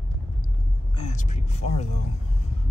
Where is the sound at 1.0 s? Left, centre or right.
Left.